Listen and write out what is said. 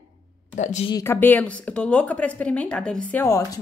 De cabelos. Eu tô louca pra experimentar, deve ser ótimo.